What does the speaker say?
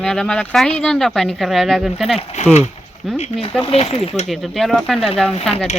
मला मला काही धंदा पाणी करायला लागेल का नाही? हं? मी कपडे शिवित होते तर त्या लोकांना जाऊन सांगायचं.